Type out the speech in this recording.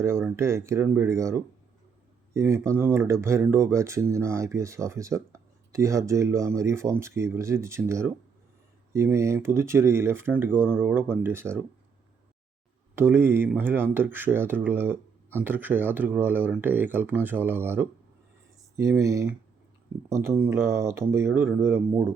ఎవరంటే కిరణ్ బేడి గారు. ఈమె 1972వ బ్యాచ్ చెందిన ఐపీఎస్ ఆఫీసర్. తీహార్ జైల్లో ఆమె రీఫార్మ్స్కి ప్రసిద్ధి చెందారు. ఈమె పుదుచ్చేరి లెఫ్టినెంట్ గవర్నర్ కూడా పనిచేశారు. తొలి మహిళా అంతరిక్ష యాత్రికురాలు ఎవరంటే కల్పనా చావ్లా గారు. ఈమె 1997, 2003.